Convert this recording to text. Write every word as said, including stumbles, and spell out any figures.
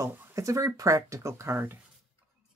It's a very practical card.